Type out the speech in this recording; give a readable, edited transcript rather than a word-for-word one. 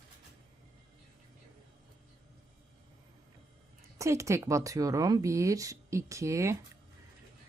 Tek tek batıyorum. 1, 2,